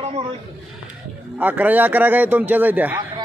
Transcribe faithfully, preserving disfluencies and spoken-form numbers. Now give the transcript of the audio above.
अकराच्या अकरा गाय तुमच्याच आहे त्या.